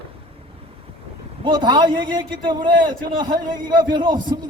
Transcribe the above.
뭐 다 얘기했기 때문에 저는 할 얘기가 별로 없습니다.